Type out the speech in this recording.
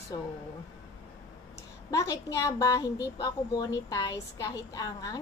So, bakit nga ba hindi po ako monetize kahit ang